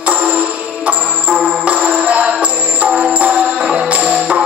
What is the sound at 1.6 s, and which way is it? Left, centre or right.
Music, right.